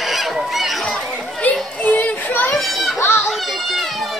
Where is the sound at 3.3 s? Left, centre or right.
Centre.